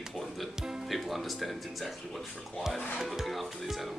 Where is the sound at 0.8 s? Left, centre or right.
Centre.